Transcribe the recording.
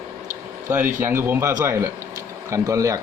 ซอยที่เขียงคือผมพาซอยแหละ ขั้นตอนแรก